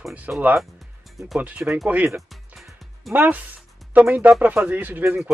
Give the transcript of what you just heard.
Celular enquanto estiver em corrida. Mas também dá para fazer isso de vez em quando.